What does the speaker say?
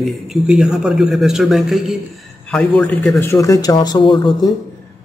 क्योंकि यहाँ पर जो कैपेसिटर बैंक है ये high voltage capacitor होते हैं, 400 वोल्ट होते हैं।